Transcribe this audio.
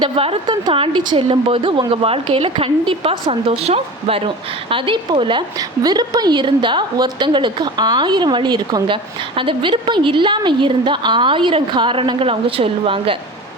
இந்த வருத்தம் தாண்டி செல்லும்போது உங்கள் வாழ்க்கையில் கண்டிப்பாக சந்தோஷம் வரும். அதே போல் விருப்பம் இருந்தால் ஒருத்தங்களுக்கு 1000 வழி இருக்குங்க. அந்த விருப்பம் இல்லாமல் இருந்தால் 1000 காரணங்கள் அவங்க சொல்லுவாங்க.